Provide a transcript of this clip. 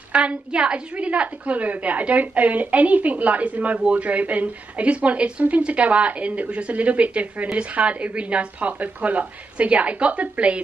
And yeah, I just really like the colour of it. I don't own anything like this in my wardrobe, and I just wanted something to go out in that was just a little bit different. It just had a really nice pop of colour. So yeah, I got the blazer.